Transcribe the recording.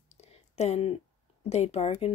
Then they'd bargain.